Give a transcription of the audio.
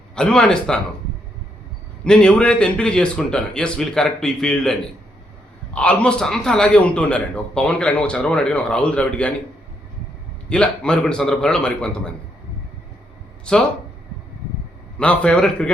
అభిమానిస్తాను, నేను ఎవరైతే ఎంపిక చేసుకుంటానో ఎస్ వీళ్ళు కరెక్ట్ ఈ ఫీల్డ్ అని, ఆల్మోస్ట్ అంతా అలాగే ఉంటూ ఉన్నారండి. ఒక పవన్ కళ్యాణ్, ఒక చంద్రబాబు నాయుడు కానీ, ఒక రాహుల్ ద్రవిడ్ కానీ, ఇలా మరికొన్ని సందర్భాలలో మరికొంతమంది. సో నా ఫేవరెట్ క్రికెట్.